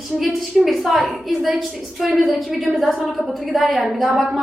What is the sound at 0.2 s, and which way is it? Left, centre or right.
A woman's voice, centre.